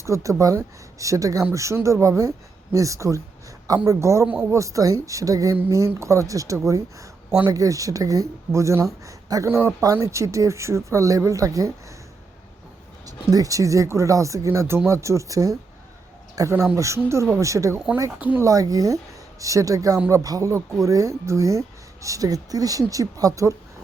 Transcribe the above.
করতে পারে, সেটাকে আমরা সুন্দরভাবে মিক্স করি। আমরা গরম অবস্থায় সেটাকে মিন করার চেষ্টা করি, অনেকে সেটাকে বোঝে না। এখন আমরা পানি ছিটিয়ে লেভেলটাকে দেখছি যে একুরেট আছে কিনা, ধোঁয়া চড়ছে। এখন আমরা সুন্দরভাবে সেটাকে অনেকক্ষণ লাগিয়ে সেটাকে আমরা ভালো করে ধুয়ে সেটাকে 30 ইঞ্চি পাথর।